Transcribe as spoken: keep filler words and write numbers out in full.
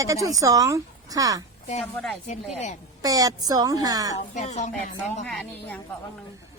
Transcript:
ก็ชุดสองค่ะ แต่ จำบ่ได้ เห็นที่แรก แปดสองห้า แปดสอง แปดสองห้าอันนี้ยังเกาะวังหนึ่ง